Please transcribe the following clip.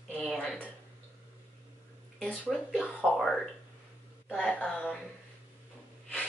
And it's really hard. But